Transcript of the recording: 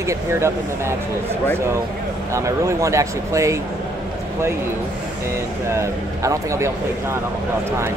Get paired up in the matches. Right. So I really wanted to actually play you, and I don't think I'll be able to play John. I don't have time.